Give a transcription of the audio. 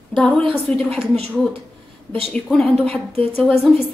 ضروري خاصو يدير واحد المجهود باش يكون عنده واحد التوازن في.